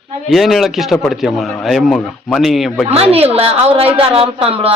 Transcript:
ಏನ್ ಹೇಳಕ್ ಇಷ್ಟಪಡ್ತೀಯಮ್ಮ ಅಯ್ಯಮ್ಮಗ ಮನೆ ಬಗ್ಗೆ? ಮನಿ ಇಲ್ಲ, ಅವ್ರ ಐದಾರು ಅನ್ಸಂಬ್ಳು.